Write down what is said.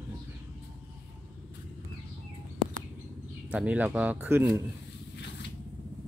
ตอนนี้เราก็ขึ้น